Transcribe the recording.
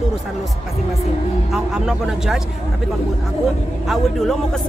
Urusan lu masing-masing. I'm not gonna judge, tapi kalau buat aku, I would do. Lo mau ke